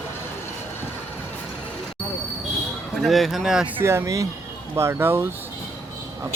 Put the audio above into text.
যে এখানে আসছি আমি বার্ড হাউস।